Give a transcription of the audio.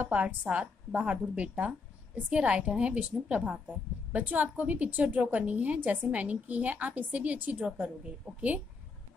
Part 7, बहादुर बेटा। इसके writer हैं विष्णु प्रभाकर। बच्चों, आपको भी पिक्चर ड्रॉ करनी है जैसे मैंने की है, आप इससे भी अच्छी ड्रॉ करोगे। ओके।